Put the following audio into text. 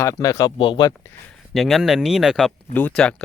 นะครับ บอกว่า อย่างนั้นอย่างนี้นะครับรู้จัก